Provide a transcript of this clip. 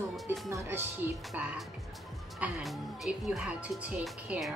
So it's not a cheap bag, and if you have to take care.